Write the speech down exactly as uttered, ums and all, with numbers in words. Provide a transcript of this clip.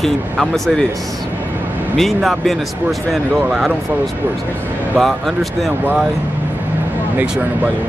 King, I'm gonna say this. Me not being a sports fan at all, like I don't follow sports, but I understand why. Make sure ain't nobody.